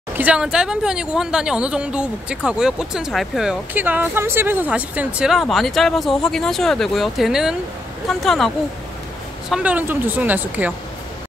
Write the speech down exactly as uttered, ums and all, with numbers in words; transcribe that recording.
기장은 짧은 편이고 환단이 어느 정도 묵직하고요. 꽃은 잘 펴요. 키가 삼십에서 사십 센티미터라 많이 짧아서 확인하셔야 되고요. 대는 탄탄하고 선별은 좀 들쑥날쑥해요.